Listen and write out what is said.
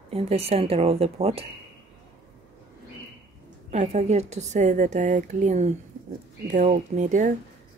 In the center of the pot. I forget to say that I clean the old media.